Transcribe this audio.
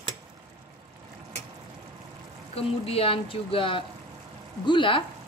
Kemudian juga gula.